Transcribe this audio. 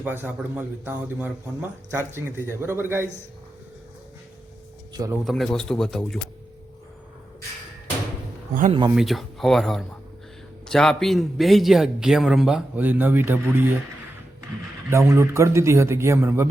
પાછા આપણે મળવી, ત્યાં સુધી મારા ફોનમાં ચાર્જિંગ થઈ જાય, બરોબર ગાઈઝ? ચલો, હું તમને એક વસ્તુ બતાવું છું. હા ને મમ્મી જો હવાર હવારમાં ચા પીને બેસી ગયા ગેમ રમવા. ઓલી નવી ઢબુડીએ ડાઉનલોડ કરી દીધી હતી ગેમ રમવા.